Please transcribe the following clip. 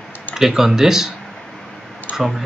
Click on this. From